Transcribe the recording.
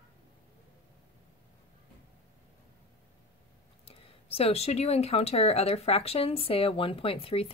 So should you encounter other fractions, say a 1.33